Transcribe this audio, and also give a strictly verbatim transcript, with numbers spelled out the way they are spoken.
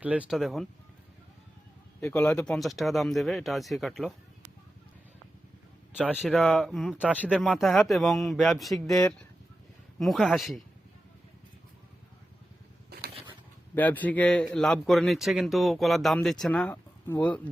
লেজটা দেখুন, এই কলা হয়তো পঞ্চাশ টাকা দাম দেবে, এটা আজকে কাটলো। চাষিরা, চাষিদের মাথায় হাত এবং ব্যবসায়িকদের মুখে হাসি। ব্যবসায়ীকে লাভ করে নিচ্ছে কিন্তু কলার দাম দিচ্ছে না।